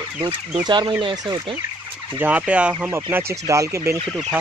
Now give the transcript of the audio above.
दो चार महीने ऐसे होते हैं जहाँ पे हम अपना चिक्स डाल के बेनिफिट उठा।